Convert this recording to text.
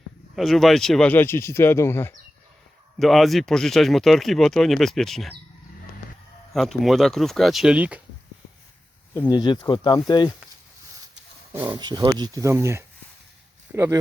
A uważajcie, uważajcie ci, co jadą do Azji pożyczać motorki, bo to niebezpieczne. A tu młoda krówka, cielik. Pewnie dziecko tamtej. O, przychodzi tu do mnie. Krowy.